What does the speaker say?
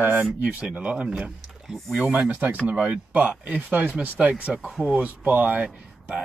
You've seen a lot, haven't you? We all make mistakes on the road, but if those mistakes are caused by bad